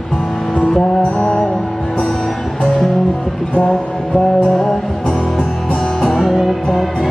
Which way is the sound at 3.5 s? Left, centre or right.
Left.